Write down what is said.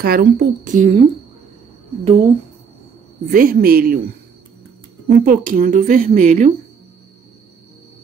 Um pouquinho do vermelho. Um pouquinho do vermelho.